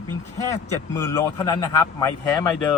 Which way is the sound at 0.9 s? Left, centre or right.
Centre.